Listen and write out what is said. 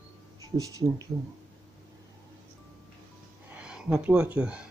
Чистенький. На плате.